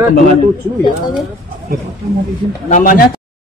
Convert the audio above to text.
Perkembangannya. Namanya.